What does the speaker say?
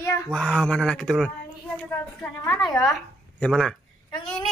Wow, mana lagi teman-teman? Iya, kita lanjutkan yang mana ya? Yang mana? Yang ini.